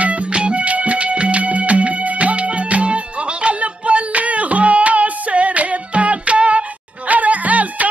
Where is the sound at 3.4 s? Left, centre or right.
Right.